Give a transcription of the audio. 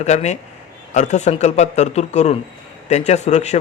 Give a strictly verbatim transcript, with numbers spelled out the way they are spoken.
सरकारने अर्थसंकल्पात तरतूद करून त्यांच्या सुरक्षे.